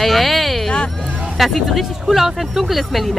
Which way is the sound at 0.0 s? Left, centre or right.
Centre.